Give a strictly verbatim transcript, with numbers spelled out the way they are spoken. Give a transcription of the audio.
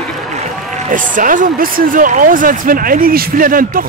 Es sah so ein bisschen so aus, als wenn einige Spieler dann doch